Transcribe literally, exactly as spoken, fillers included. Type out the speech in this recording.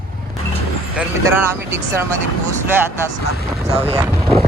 तर मित्रांनो, आम्ही डिकसळमध्ये पोहोचलोय आता ना, जाऊया.